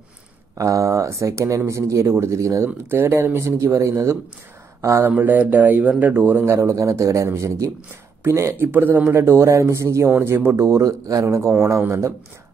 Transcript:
Second animation key ആയിട്ട് കൊടുത്തിരിക്കുന്നത്. Third animation key പറയുന്നത് നമ്മളുടെ ഡ്രൈവറിന്റെ ഡോറും കാര്യങ്ങളൊക്കെയാണ് third animation key. പിന്നെ ഇപ്പോഴത്തെ നമ്മുടെ door animation key on ചെയ്യുമ്പോൾ ഡോറ് കാര്യങ്ങളൊക്കെ ഓൺ ആവുന്നുണ്ട്.